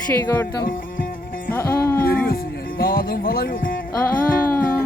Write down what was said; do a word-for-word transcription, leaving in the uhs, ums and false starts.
Şey gördüm. Aa. Görüyorsun yani. Bağladığım falan yok. Aa.